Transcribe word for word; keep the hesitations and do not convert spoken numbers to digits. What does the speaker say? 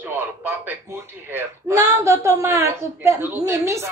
Senhora, o papo é curto e reto. Tá? Não, doutor Marco, me, me.